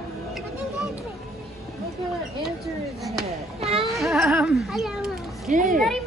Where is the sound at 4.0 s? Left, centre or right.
Centre.